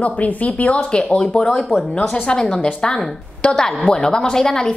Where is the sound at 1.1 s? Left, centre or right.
Left.